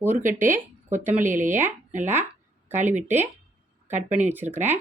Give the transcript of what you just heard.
ஒரு கட்டு கொத்தமல்லி இலையை நல்லா கழுவிட்டு கட் பண்ணி வச்சுருக்கிறேன்.